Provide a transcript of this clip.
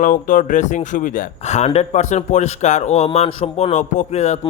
মুক্ত ড্রেসিং সুবিধা, 100% পরিষ্কার ও মানসম্পন্ন প্রক্রিয়াজাত।